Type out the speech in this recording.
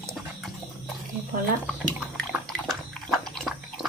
โอเค พอละ